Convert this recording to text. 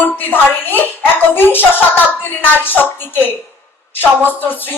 মূর্তিধারিণী একবিংশ শতাব্দীর নারী শক্তিকে। সমস্ত।